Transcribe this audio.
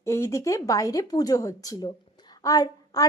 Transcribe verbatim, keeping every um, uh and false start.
এইদিকে বাইরে পুজো হচ্ছিল। আর।